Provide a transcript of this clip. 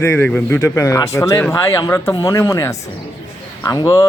দেখবেন দুটো প্যানেল। আসলে ভাই আমরা তো মনে মনে আছে, আমগো।